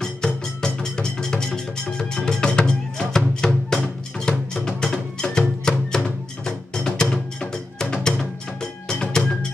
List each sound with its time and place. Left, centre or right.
0.0 s music: centre